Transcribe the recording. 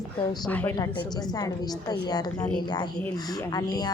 असे बटाट्याचे सँडविच तयार झालेले आहेत. आणि.